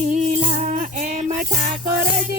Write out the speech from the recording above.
લીલા. એમ ઠાકોરજી.